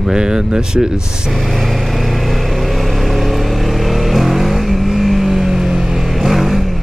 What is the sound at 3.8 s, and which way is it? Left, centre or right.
Vehicle, centre.